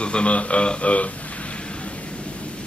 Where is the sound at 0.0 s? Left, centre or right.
Left.